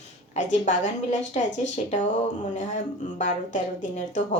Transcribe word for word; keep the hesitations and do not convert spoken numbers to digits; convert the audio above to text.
আর যে বাগান বিলাসটা আছে সেটাও মনে হয় বারো তেরো দিনের তো হবে।